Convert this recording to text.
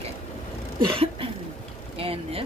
And this.